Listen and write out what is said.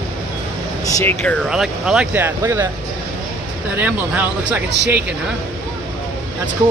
Shaker. I like that. Look at that. That emblem, how it looks like it's shaking, huh? That's cool.